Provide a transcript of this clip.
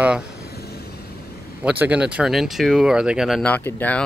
What's it gonna turn into? Are they gonna knock it down?